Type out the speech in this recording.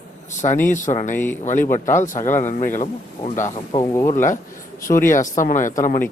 சனீஸ்வரனை வழிபட்டால் சகல நன்மைகளும் உண்டாகும். இப்போ உங்கள் ஊரில் சூரிய அஸ்தமனம் எத்தனை மணிக்கு?